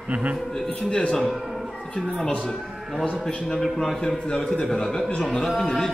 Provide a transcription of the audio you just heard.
İkindi ezanı, ikindi namazı, namazın peşinden bir Kur'an-ı Kerim tilavetiyle beraber biz onlara bir nevi